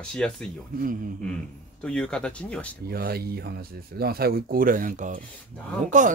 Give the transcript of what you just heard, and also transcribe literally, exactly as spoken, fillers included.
しやすいように、うんうんうん、という形にはしてます。いや、いい話ですよ。だから最後一個ぐらいなんか、なんか。